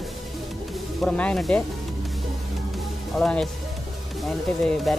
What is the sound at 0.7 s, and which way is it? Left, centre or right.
Speech, centre.